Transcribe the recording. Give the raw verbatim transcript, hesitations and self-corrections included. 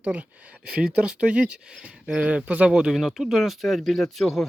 Фільтр стоїть. Е, По заводу він отут должен стоять біля цього.